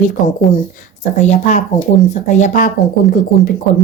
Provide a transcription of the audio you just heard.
วิตของคุณ ศักยภาพของคุณ ศักยภาพของคุณคือคุณเป็นคน